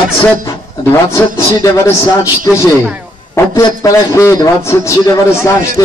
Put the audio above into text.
23,94. Opět Pelechy 23,94.